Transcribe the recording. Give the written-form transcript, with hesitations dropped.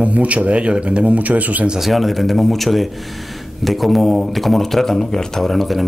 Mucho de ellos, dependemos mucho de sus sensaciones, dependemos mucho de cómo nos tratan, ¿no? Que hasta ahora no tenemos.